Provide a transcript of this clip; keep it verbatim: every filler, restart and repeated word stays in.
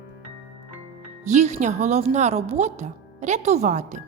Їхня головна робота – рятувати.